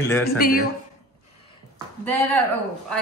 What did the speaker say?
Layers are there? There are, oh,